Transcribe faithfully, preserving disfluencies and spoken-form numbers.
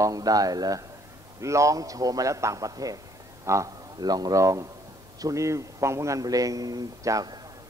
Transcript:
องได้เหรอ ร้องโชว์มาแล้วต่างประเทศ อ่ะลองร้อง ช่วงนี้ฟังผลงานเพลงจาก